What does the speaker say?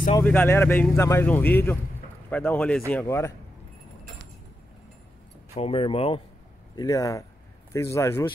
Salve galera, bem-vindos a mais um vídeo. Vai dar um rolezinho agora com o meu irmão. Ele fez os ajustes.